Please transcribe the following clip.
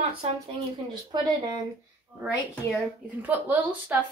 Want something, you can just put it in right here. You can put little stuff.